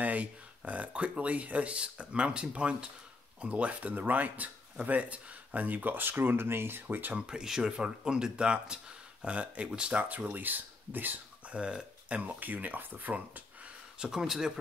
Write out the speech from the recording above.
A quick release mounting point on the left and the right of it, and you've got a screw underneath, which I'm pretty sure if I undid that, it would start to release this M-LOK unit off the front. So coming to the upper